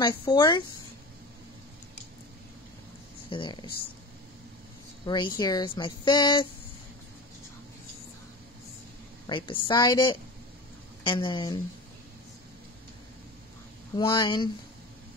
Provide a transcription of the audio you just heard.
My fourth. So there's right here is my fifth, right beside it, and then 1,